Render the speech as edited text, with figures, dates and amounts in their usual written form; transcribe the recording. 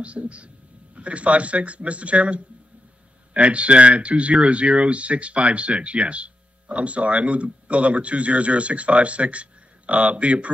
6. 656, Mr. Chairman? That's 200656, yes. I'm sorry, I moved the bill number 200656 be approved.